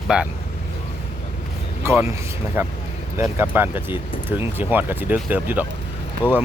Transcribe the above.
บ้าน ก่อนนะครับแล่นกลับบ้านก็สิถึงสิฮอดก็สิดึกเติบอยู่ดอก เพราะว่า